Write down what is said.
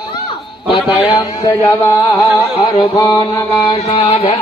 पतयन्त जवाः अरुभो नगासाध।